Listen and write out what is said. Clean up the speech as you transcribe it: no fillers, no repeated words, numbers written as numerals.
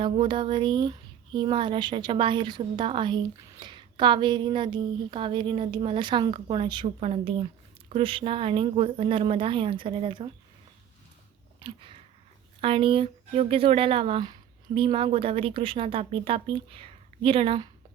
गोदावरी ही महाराष्ट्राच्या बाहेरसुद्धा आहे. कावेरी नदी, ही कावेरी नदी मला सांग कोणाची उपनदी आहे? कृष्णा आणि नर्मदा हे आन्सर आहे त्याचं. आणि योग्य जोड्या लावा. भीमा, गोदावरी, कृष्णा, तापी. तापी गिरणा.